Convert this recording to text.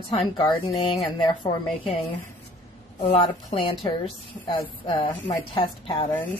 Time gardening and therefore making a lot of planters as my test patterns.